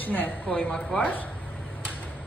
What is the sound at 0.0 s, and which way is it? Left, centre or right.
Speech, left.